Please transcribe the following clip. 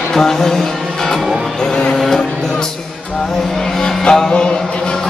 My corner, and tonight I'll.